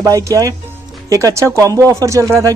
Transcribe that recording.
Bye किया है। एक अच्छा कॉम्बो ऑफर चल रहा था।